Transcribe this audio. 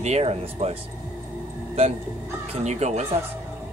The air in this place. Then, can you go with us?